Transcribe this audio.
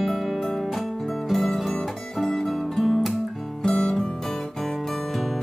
(no speech)